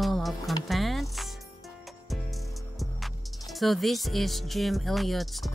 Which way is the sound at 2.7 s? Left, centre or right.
Centre.